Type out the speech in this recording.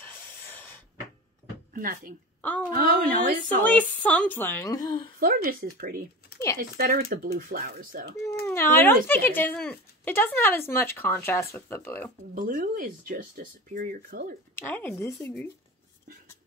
Nothing. Oh, no, it's at least something. Florges is pretty. Yeah. It's better with the blue flowers, though. No, I don't think it doesn't. It doesn't have as much contrast with the blue. Blue is just a superior color. I disagree.